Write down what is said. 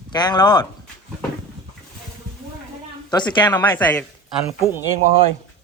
แกงโลด ตัวสิแกงหน่อไม้ใส่อันกุ้งเองบ่เฮ้ย